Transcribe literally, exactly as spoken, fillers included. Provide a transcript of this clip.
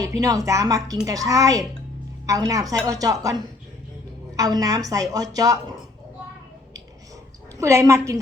พี่น้องจ๋ามากินกระชาย เอาน้ำใส่ออเจาะก่อน เอาน้ำใส่ออเจาะ ผู้ใดมากิน